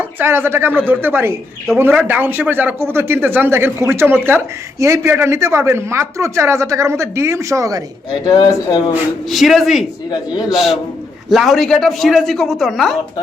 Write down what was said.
4000 টাকা আমরা ধরতে পারি। তো বন্ধুরা, ডাউন শেপের যারা কবুতর কিনতে চান, দেখেন খুবই চমৎকার এই পেয়ারটা নিতে পারবেন মাত্র 4000 টাকার মধ্যে ডিম সহকারে। এটা সিরাজি, সিরাজি। লাহোরি গেট আপ সিরাজি কবুতর না?